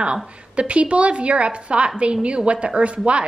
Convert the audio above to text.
The people of Europe thought they knew what the earth was.